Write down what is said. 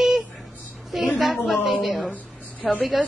See, that's what they do. Toby goes.